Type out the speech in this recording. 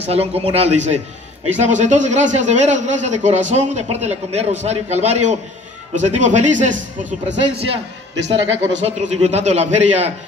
Salón Comunal, dice. Ahí estamos entonces, gracias de veras, gracias de corazón, de parte de la comunidad Rosario Calvario. Nos sentimos felices por su presencia, de estar acá con nosotros disfrutando de la feria.